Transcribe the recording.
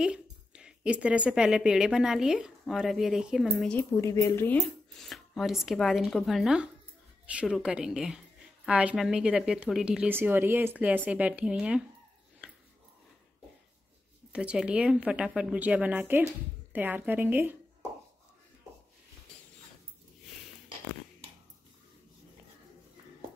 इस तरह से पहले पेड़े बना लिए और अब ये देखिए मम्मी जी पूरी बेल रही हैं और इसके बाद इनको भरना शुरू करेंगे। आज मम्मी की तबीयत थोड़ी ढीली सी हो रही है, इसलिए ऐसे ही बैठी हुई हैं। तो चलिए फटाफट गुजिया बना के तैयार करेंगे।